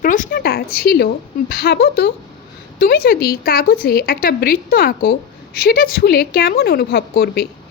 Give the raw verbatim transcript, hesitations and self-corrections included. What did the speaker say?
প্রশ্নটা ছিল, ভাবো তো তুমি যদি কাগজে একটা বৃত্ত আঁকো, সেটা ছুঁলে কেমন অনুভব করবে?